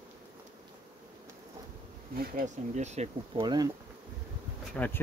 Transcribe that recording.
Nu prea se înghesuie cu polen, ceea ce